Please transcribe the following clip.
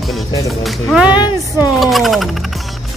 Handsome.